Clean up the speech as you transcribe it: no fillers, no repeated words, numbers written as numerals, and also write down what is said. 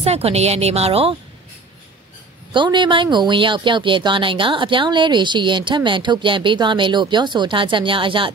27ရက်နေ့မှာတော့ ကုန်းတွင်းပိုင်းကိုဝင်ရောက်ပျောက်ပြဲသွားနိုင်ကအပြောင်းလဲတွေရှိရင်ထပ်မံထုတ်ပြန်ပေးသွားမယ်လို့ပြောဆိုထားချက်များအရ။